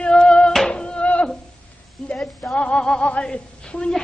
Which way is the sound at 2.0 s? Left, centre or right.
Centre.